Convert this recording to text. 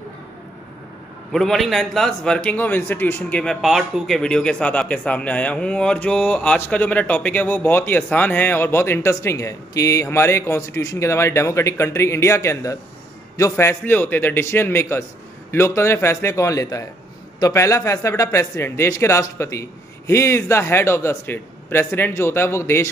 Good morning ninth class, working of institution के मैं part 2 के वीडियो के साथ आपके सामने आया हूं। और जो आज का जो मेरा टॉपिक है वो बहुत ही आसान है और बहुत इंटरेस्टिंग है कि हमारे कॉन्स्टिट्यूशन के अंदर, हमारी डेमोक्रेटिक कंट्री इंडिया के अंदर जो फैसले होते थे, डिसीजन मेकर्स, लोकतंत्र में फैसले कौन लेता है। तो पहला फैसला बेटा प्रेसिडेंट, देश के राष्ट्रपति। He is the head of the state. President जो होता है वो देश